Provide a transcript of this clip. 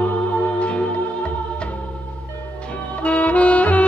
(no speech)